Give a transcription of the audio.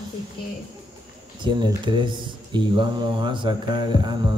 Así que Tiene el 3 y vamos a sacar. Ah, no.